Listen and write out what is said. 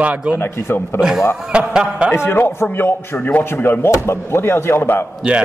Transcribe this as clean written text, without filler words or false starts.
And Eggy Thump and all that. If you're not from Yorkshire and you're watching me going, what the bloody hell's he on about? Yeah.